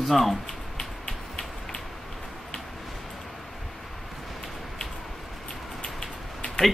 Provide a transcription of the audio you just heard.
Zone. Hey.